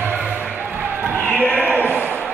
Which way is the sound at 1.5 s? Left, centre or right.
Right.